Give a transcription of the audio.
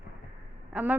আমার।